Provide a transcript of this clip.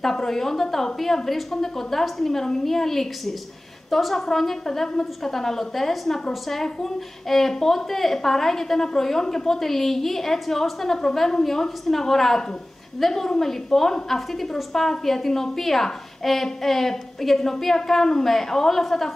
Τα προϊόντα τα οποία βρίσκονται κοντά στην ημερομηνία λήξης. Τόσα χρόνια εκπαιδεύουμε τους καταναλωτές να προσέχουν πότε παράγεται ένα προϊόν και πότε λήγει, έτσι ώστε να προβαίνουν ή όχι στην αγορά του. Δεν μπορούμε λοιπόν αυτή την προσπάθεια για την οποία κάνουμε όλα αυτά τα